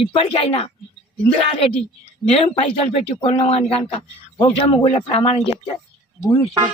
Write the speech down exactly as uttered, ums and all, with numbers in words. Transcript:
ఇప్పటికైనా ఇంద్రారెడ్డి మేము పైసలు పెట్టి కొన్నామని కనుక పోషమ్మ గుళ్ళ ప్రమాణం చెప్తే భూమి.